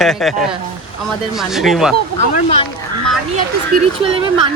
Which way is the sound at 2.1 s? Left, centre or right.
Left.